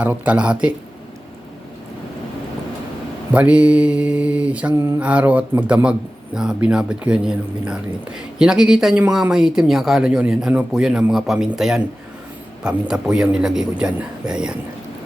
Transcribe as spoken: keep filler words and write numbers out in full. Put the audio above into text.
Araw at kalahati. Bali, isang araw at magdamag na binabad ko yan, yan, minarinate. Yung nakikita niyo mga maitim niya, akala niyo ano yan, ano po yan, ang mga paminta yan. Paminta po yan nilagay ko dyan. Kaya yan.